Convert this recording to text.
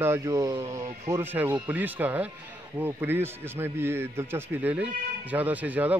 जो फोर्स है वो पुलिस का है, वो पुलिस इसमें भी दिलचस्पी ले ले ज़्यादा से ज़्यादा।